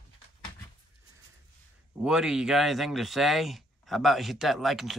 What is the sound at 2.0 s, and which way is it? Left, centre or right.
Speech, centre.